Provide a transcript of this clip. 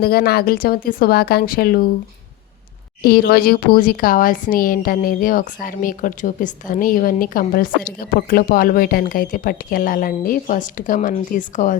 ముందుగా నాగుల చవితి శుభాకాంక్షలు. ఈరోజు పూజకి కావాల్సిన ఏంటనేది ఒకసారి మీకు కూడా చూపిస్తాను. ఇవన్నీ కంపల్సరీగా పుట్టలో పాలు పోయటానికి అయితే పట్టుకెళ్ళాలండి. ఫస్ట్గా మనం తీసుకోవాల్సిన.